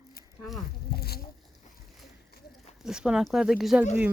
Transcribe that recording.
Tamam. Ispanaklar da güzel büyümüş.